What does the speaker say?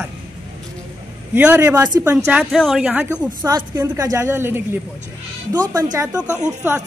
यह रेवासी पंचायत है और यहाँ के उप स्वास्थ्य केंद्र का जायजा लेने के लिए पहुंचे। दो पंचायतों का उप स्वास्थ्य।